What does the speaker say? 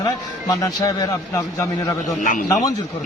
মান্নান সাহেবের জামিনের আবেদন নামঞ্জুর করুন।